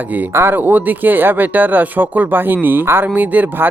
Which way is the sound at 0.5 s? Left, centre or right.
Right.